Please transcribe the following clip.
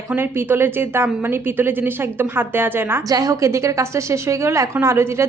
এখন এর পিতলের যে দাম, মানে পিতলের জিনিস একদম হাত দেওয়া যায় না। যাই হোক, এদিকের কাজটা শেষ হয়ে গেল। এখন আরো যেটা।